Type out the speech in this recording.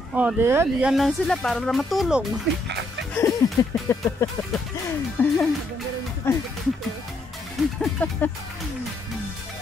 Oh, diyan lang sila para lang matulog.